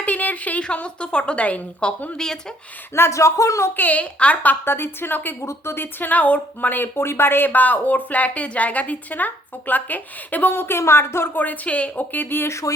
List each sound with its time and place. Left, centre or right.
0.0 s a sound: left
0.6 s a woman's voice: left
2.1 s speech: centre
2.9 s speech: left
3.8 s speech: left
4.6 s speech: left
5.5 s speech: left
10.5 s speech: left
11.3 s a woman's voice: left
12.1 s speech: left
12.5 s speech: left